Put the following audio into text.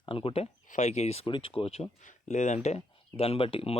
అనుకుంటే 5 kgs కూడా ఇచ్చుకోవచ్చు. లేదంటే దాన్ని బట్టి.